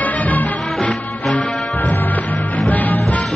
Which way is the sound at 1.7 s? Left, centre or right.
Left.